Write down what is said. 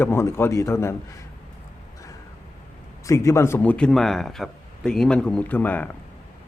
จะมองถึงข้อดีเท่านั้น สิ่งที่มันสมมุติขึ้นมาครับสิ่งที่มันสมมุติขึ้นมา